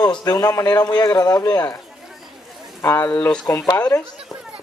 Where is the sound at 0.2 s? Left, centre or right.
Left.